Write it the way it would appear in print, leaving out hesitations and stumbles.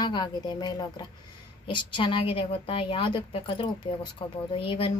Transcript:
ಆಗಿದೆ ಮೇಲೋಗ್ರ. ಎಷ್ಟು ಚೆನ್ನಾಗಿದೆ ಗೊತ್ತಾ? ಯಾವುದಕ್ಕೆ ಬೇಕಾದರೂ ಉಪಯೋಗಿಸ್ಕೋಬೋದು. ಈವನ್.